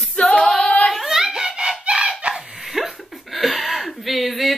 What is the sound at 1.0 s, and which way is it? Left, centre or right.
Speech, centre.